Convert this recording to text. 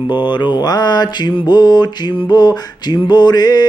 Boroa, chimbo, chimbo, chimbore.